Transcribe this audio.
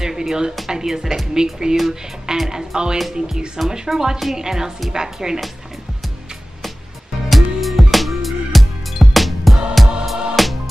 Video ideas that I can make for you. And as always, thank you so much for watching, and I'll see you back here next time.